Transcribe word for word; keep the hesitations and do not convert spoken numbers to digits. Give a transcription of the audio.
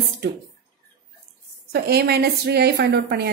Two. So a minus three i find out பண்ணியாச்சு.